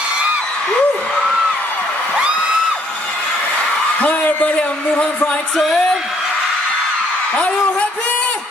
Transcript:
Hi everybody, I'm Luhan from EXO-L. Are you happy?